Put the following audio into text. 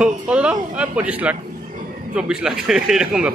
কত দাম? 25 লাখ, 24 লাখ, এরকম ব্যাপার।